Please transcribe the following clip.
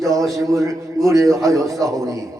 자심을 의뢰하였사오니.